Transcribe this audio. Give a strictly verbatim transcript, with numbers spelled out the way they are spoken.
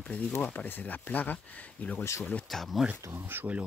Digo, aparecen las plagas y luego el suelo está muerto, un suelo.